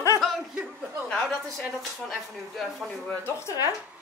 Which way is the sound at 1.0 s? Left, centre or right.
Centre.